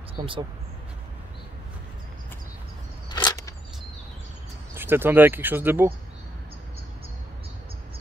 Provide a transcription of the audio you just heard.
C'est comme ça. Tu t'attendais à quelque chose de beau?